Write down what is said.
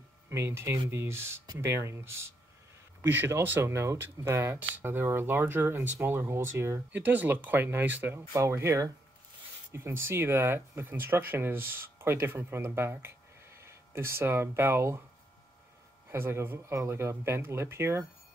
maintain these bearings. We should also note that there are larger and smaller holes here. It does look quite nice though. While we're here, you can see that the construction is quite different from the back. This bell has like a bent lip here.